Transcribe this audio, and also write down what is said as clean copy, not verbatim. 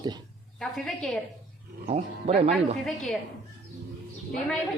ติ กลับศรีสะเกษ เอ้าบ่ได้มานี่บ่ ศรีสะเกษปีใหม่เพิ่น